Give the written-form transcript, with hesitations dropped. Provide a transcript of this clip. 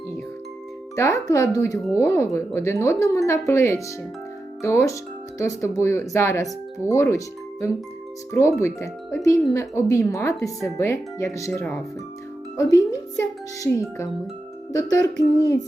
Їх та кладуть голови один одному на плечі. Тож, хто з тобою зараз поруч, ви спробуйте обіймати себе, як жирафи. Обійміться шийками, доторкніться.